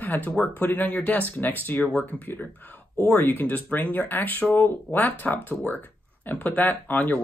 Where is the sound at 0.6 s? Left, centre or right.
Left.